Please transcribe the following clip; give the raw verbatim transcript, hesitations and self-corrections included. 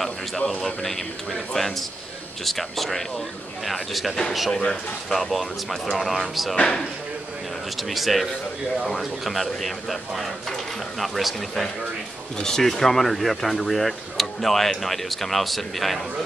And there's that little opening in between the fence, just got me straight. Yeah, I just got hit in the shoulder, foul ball, and it's my throwing arm, so you know, just to be safe, I might as well come out of the game at that point, not, not risk anything. Did you see it coming, or did you have time to react? No, I had no idea it was coming. I was sitting behind